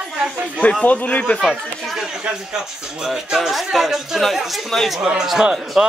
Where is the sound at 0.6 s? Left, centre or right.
Left.